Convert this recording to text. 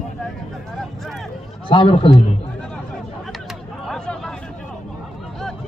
Sabr qiling.